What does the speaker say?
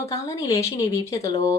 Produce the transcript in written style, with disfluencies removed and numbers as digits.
ကားလမ်းတွေလည်းရှိနေပြီဖြစ်သလို။